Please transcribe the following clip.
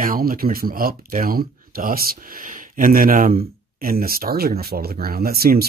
They're coming from up, down to us. And then, and the stars are going to fall to the ground. That seems